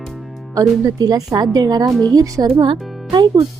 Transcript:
अरुंधतीला साथ देणारा मिहीर शर्मा हा एक उत्तम.